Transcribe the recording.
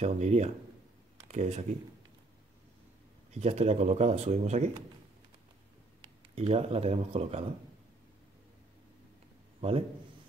Dónde iría, que es aquí. Y ya estaría colocada. Subimos aquí y ya la tenemos colocada, ¿vale?